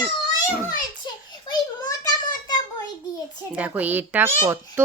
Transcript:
ওই হয়েছে, ওই মোটা মোটা বই দিয়েছে। দেখো এটা কত।